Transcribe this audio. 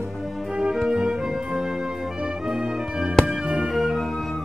(no speech)